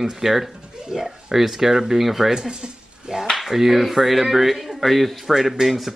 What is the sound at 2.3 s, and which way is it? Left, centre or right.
Dishes, right.